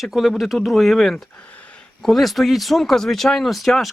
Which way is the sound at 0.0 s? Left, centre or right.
Centre.